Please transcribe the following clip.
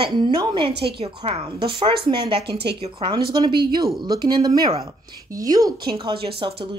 Let no man take your crown. The first man that can take your crown is going to be you looking in the mirror. You can cause yourself to lose.